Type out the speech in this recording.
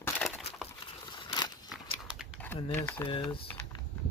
And this is